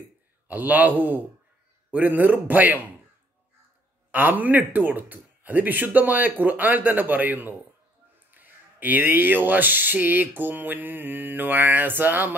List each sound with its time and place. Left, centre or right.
0.5 s speech: right
4.1 s speech: right